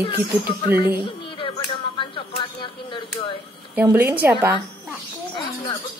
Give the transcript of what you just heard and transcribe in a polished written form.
Gitu dibeli. Ini daripada makan coklatnya Kinder Joy. Yang beliin siapa? Mbak Kira.